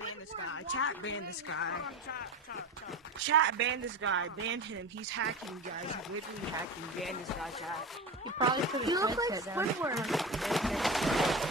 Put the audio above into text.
Ban this guy. Chat, ban this guy. Chat, ban this guy. Ban him. He's hacking, guys. He's literally hacking. Ban this guy, chat. He probably put his You look like headset down. Squidward.